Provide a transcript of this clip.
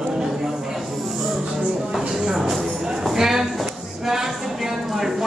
And back again, my